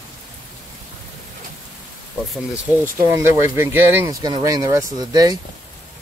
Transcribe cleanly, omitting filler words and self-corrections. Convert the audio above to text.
But from this whole storm that we've been getting, it's going to rain the rest of the day.